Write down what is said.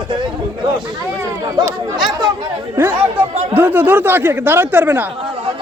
হ্যাঁ, দ্রুত দ্রুত আঁকে দাঁড়াতে পারবে না।